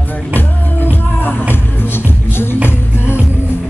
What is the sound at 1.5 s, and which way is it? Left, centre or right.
Music, left.